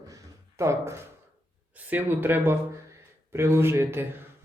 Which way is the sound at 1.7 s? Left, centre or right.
Right.